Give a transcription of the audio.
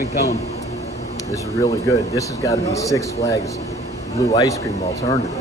Tell them. This is really good. This has got to be Six Flags Blue ice cream alternative.